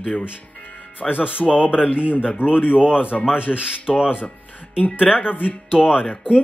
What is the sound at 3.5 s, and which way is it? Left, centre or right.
Speech, centre.